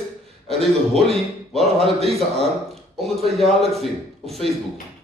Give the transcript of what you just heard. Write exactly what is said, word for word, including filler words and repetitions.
En deze Holi, waarom haal ik deze aan? Omdat wij jaarlijks zien op Facebook.